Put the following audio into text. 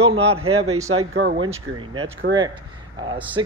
Will not have a sidecar windscreen. That's correct.